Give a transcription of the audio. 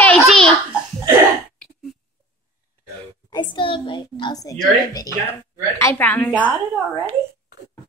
D. I still have my, I'll send you the video. You got it? Ready? I promise. You got it already?